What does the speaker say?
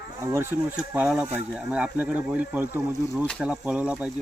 वर्षानुवर्ष पळायला पाहिजे. आणि आपल्याकडे बैल पळतो म्हणजे रोज त्याला पळवला पाहिजे.